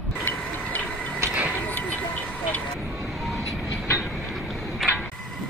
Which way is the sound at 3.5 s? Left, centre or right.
Centre.